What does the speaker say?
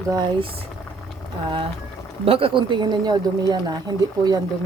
Guys, baka kung tingin ninyo dumi yan ah, hindi po yan dumi.